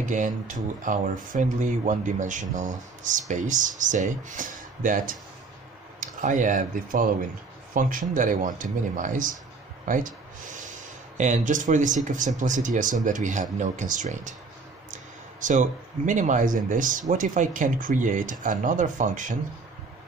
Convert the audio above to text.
Again to our friendly one-dimensional space, say that I have the following function that I want to minimize, right? And just for the sake of simplicity, assume that we have no constraint. So minimizing this, what if I can create another function?